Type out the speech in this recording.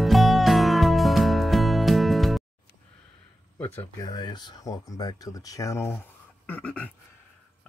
What's up, guys? Welcome back to the channel.